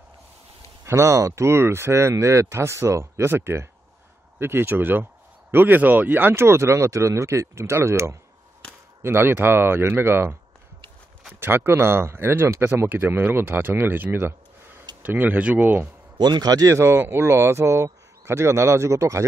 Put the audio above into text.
하나, 둘, 셋, 넷, 다섯, 여섯 개 이렇게 있죠, 그죠? 여기에서 이 안쪽으로 들어간 것들은 이렇게 좀 잘라줘요. 이건 나중에 다 열매가 작거나 에너지만 뺏어 먹기 때문에 이런 건 다 정리를 해줍니다. 정리를 해주고, 원 가지에서 올라와서 가지가 날아지고 또 가지가